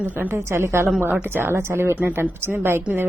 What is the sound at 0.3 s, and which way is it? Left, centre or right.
Speech, right.